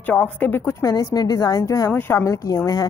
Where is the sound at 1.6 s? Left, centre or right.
Left.